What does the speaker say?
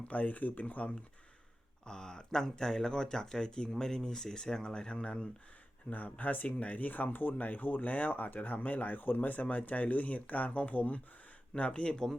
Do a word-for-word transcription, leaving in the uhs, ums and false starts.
ไปคือเป็นความ อ่าตั้งใจแล้วก็จากใจจริงไม่ได้มีเสแสร้งอะไรทั้งนั้น นะครับถ้าสิ่งไหนที่คำพูดไหนพูดแล้วอาจจะทำให้หลายคนไม่สบายใจหรือเหตุการณ์ของผม นะครับที่ผม